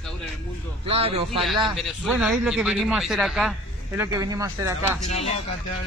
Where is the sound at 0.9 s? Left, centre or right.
Centre.